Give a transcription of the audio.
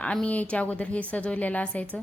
आम्ही यायच्या अगोदर हे सजवलेलं असायचं.